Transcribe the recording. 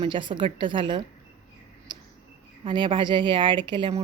म्हणजे असं घट्ट झालं. आणि या भाज्या हे ॲड केल्यामुळं.